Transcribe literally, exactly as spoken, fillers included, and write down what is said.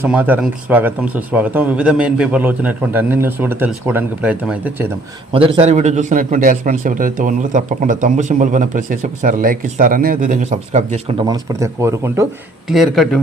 సమాచారానికి స్వాగతం, సుస్వాగతం. వివిధ మెయిన్ పేపర్లో వచ్చినటువంటి అన్ని న్యూస్ కూడా తెలుసుకోవడానికి ప్రయత్నం అయితే చేద్దాం. మొదటిసారి వీడియో చూస్తున్నటువంటి ఆస్పిరెంట్స్ ఎవరైతే ఉన్నారో తప్పకుండా తంబు సింబల్ పైన ప్రెస్ చేసి ఒకసారి లైక్ ఇస్తారని, అదేవిధంగా సబ్స్క్రైబ్ చేసుకుంటాం మనస్ఫూర్తిగా కోరుకుంటూ క్లియర్ కట్.